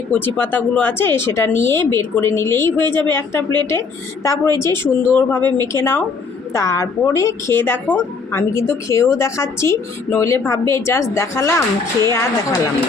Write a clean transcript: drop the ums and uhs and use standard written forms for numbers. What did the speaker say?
কচি পাতাগুলো আছে সেটা নিয়ে বের করে নিলেই হয়ে যাবে একটা প্লেটে। তারপরে যে সুন্দরভাবে মেখে নাও, তারপরে খেয়ে দেখো। আমি কিন্তু খেয়েও দেখাচ্ছি, নইলে ভাববে জাস্ট দেখালাম, খেয়ে আর দেখালাম না।